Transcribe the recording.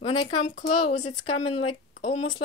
When I come close, it's coming like almost